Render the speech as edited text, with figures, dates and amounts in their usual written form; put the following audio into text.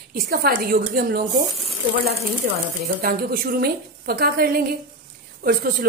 इसका फ़ायदा ये होगा कि हम लोगों को ओवरलॉक नहीं करवाना पड़ेगा। टांके को शुरू में पक्का कर लेंगे और इसको स्लो।